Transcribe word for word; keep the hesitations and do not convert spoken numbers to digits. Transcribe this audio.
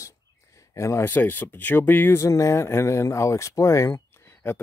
And I say, so she'll be using that, and then I'll explain at the